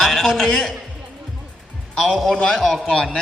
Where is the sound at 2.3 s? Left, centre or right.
Left.